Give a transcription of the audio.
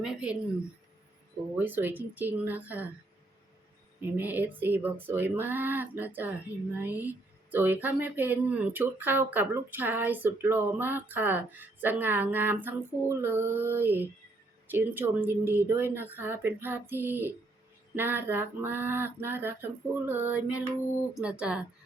แม่เพน โอ้ยสวยจริง ๆ นะคะ แม่แม่ FC บอกสวยมากนะจ๊ะเห็นไหมสวยค่ะแม่เพนชุดเข้ากับลูกชายสุดหล่อมากค่ะ สง่างามทั้งคู่เลย ชื่นชมยินดีด้วยนะคะ เป็นภาพที่ น่ารักมาก น่ารักทั้งคู่เลย แม่ลูกนะจ๊ะ